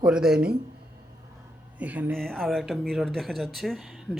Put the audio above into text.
করে দেয়নি। এখানে আরও একটা মিরর দেখা যাচ্ছে।